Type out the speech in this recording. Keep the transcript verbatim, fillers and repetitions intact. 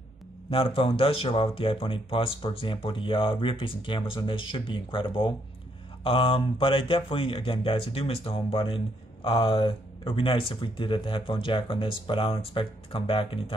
Now the phone does show out with the iPhone eight Plus. For example, the uh, rear-facing cameras on this should be incredible. Um, but I definitely, again guys, I do miss the home button. Uh, it would be nice if we did have the headphone jack on this, but I don't expect it to come back anytime.